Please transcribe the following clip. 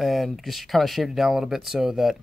And just kind of shaved it down a little bit so that